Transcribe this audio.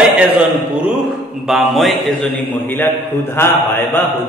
এজন পুৰুষ বা মই এজনী মহিলাক সোধা হয় বা।